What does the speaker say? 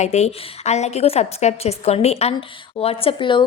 అవుతాయి. అలాగే సబ్స్క్రైబ్ చేసుకోండి. అండ్ వాట్సాప్లో.